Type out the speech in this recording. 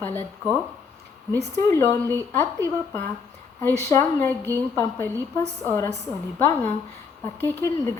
Palad Ko, Mr. Lonely at iba pa ay siyang naging pampalipas oras o libangang pakikinggan.